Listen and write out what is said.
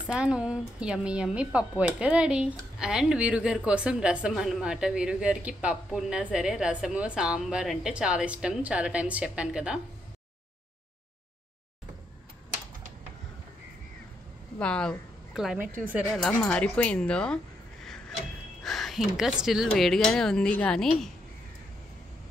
చేసాను. యమ్మీ యమ్మీ పప్పు అయితే రెడీ. అండ్ వీరుగారి కోసం రసం అనమాట. వీరుగారికి పప్పు ఉన్నా సరే రసము సాంబార్ అంటే చాలా ఇష్టం, చాలా టైమ్స్ చెప్పాను కదా. వావ్, క్లైమేట్ చూసారా ఎలా మారిపోయిందో. ఇంకా స్టిల్ వేడిగానే ఉంది కానీ.